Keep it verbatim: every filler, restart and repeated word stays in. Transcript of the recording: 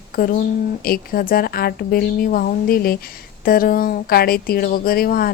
करून एक हजार आठ बेल मी वाहून दिले. तर काळे तीळ वगैरे वाह.